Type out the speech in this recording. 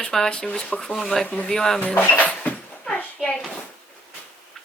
Już ma właśnie być pochmurno, jak mówiłam, więc Masz jajko.